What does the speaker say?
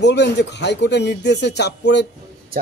বলবেন যে হাইকোর্টের নির্দেশে চাপ পড়ে।